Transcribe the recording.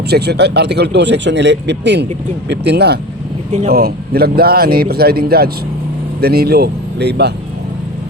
Section, Article 2, Section 11, 15. 15. 15 na. 15 na. Oh, nilagdaan ni Presiding Judge Danilo Leyva.